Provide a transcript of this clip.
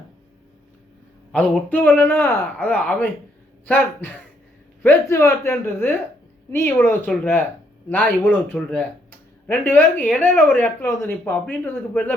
அது ஒத்து வரலன்னா அது அவன் சார் பேச்சுவார்த்தைன்றது நீ இவ்வளோ சொல்கிற, நான் இவ்வளோ சொல்கிறேன், ரெண்டு பேருக்கு இடையில ஒரு இடத்துல வந்து நிற்போம் அப்படின்றதுக்கு பேர் தான்.